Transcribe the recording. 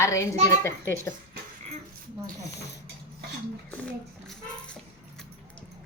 Range ಇರುತ್ತೆ taste.